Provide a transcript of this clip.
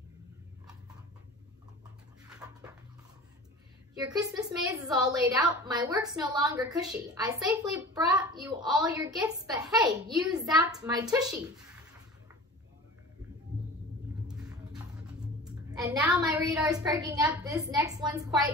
Your Christmas maze is all laid out. My work's no longer cushy. I safely brought you all your gifts, but hey, you zapped my tushy. And now my radar's perking up. This next one's quite